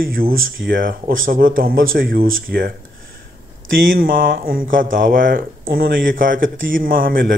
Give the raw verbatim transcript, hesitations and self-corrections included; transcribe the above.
Use किया है और सब्र तहम्मुल से यूज़ किया है। तीन माह उनका दावा है, उन्होंने ये कहा है कि तीन माह हमें लगे।